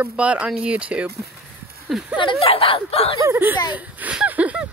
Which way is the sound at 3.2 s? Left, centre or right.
Right.